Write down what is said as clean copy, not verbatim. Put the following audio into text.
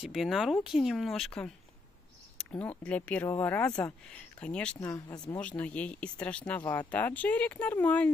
Себе на руки немножко. Ну, для первого раза, конечно, возможно, ей и страшновато. А Джерик нормально.